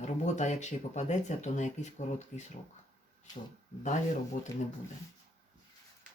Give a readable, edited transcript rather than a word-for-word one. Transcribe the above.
Робота, якщо й попадеться, то на якийсь короткий срок. Все, далі роботи не буде.